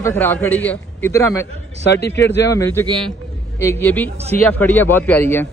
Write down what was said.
पे ख़राब खड़ी है। इधर हमें सर्टिफिकेट जो है वो मिल चुके हैं। एक ये भी CF खड़ी है, बहुत प्यारी है।